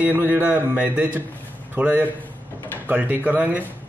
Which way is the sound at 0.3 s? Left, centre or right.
Centre.